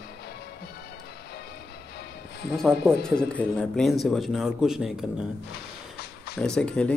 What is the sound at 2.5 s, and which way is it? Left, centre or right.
Speech, centre.